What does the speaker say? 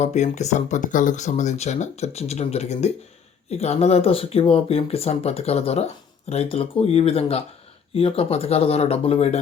PM Kisan పథకాలకు సంబంధించి ఆయన చర్చించడం జరిగింది. ఇక అన్నదాత సుఖీభవ, పిఎం కిసాన్ పథకాల ద్వారా రైతులకు ఈ విధంగా ఈ యొక్క పథకాల ద్వారా డబ్బులు వేయడానికి.